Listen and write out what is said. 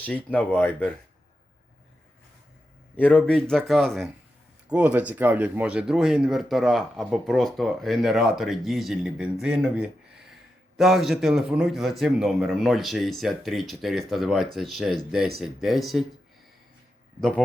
Пишіть на Viber. І робіть закази. Кого зацікавлять, може, другі інвертора або просто генератори дізельні, бензинові. Також телефонуйте за цим номером 063 426 10 10. До